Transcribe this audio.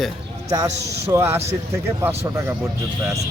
480 থেকে 500 টাকা পর্যন্ত আছে।